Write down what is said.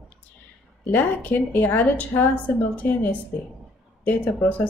لكن يعالجها simultaneously. Data.